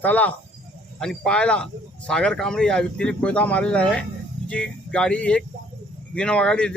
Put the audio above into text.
हाताला आणि पायाला सागर कांबळे या व्यक्तीने कोयता मारलेला आहे. तिची गाडी एक इनोव्हा गाडी.